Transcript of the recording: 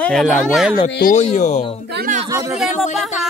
El abuelo tuyo.